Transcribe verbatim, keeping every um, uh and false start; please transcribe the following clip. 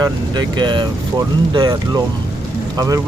ได้แก่ฝนแดดลม ทำให้รูป